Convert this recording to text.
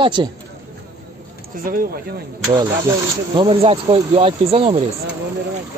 Chi? Qizig'i yo'q aka menga. Bo'ldi. Nomeringizni aytib qo'y, yo aytdingiz nomeringiz? Nomerimni.